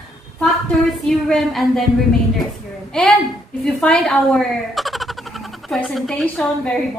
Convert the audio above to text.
Factor theorem and then remainder theorem. And if you find our presentation very